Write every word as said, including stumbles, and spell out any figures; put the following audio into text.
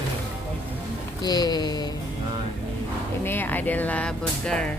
Oke. Ini adalah burger.